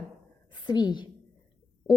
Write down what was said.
Свій.